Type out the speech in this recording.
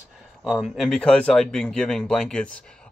And because I'd been giving blankets